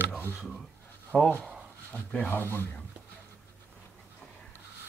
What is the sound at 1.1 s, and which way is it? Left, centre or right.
Speech, centre.